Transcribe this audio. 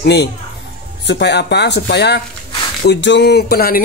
Nih, supaya apa? Supaya ujung penahan ini.